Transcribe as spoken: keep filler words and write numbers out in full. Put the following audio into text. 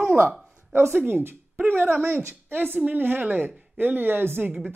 Vamos lá. É o seguinte, primeiramente, esse mini relé, ele é Zigbee.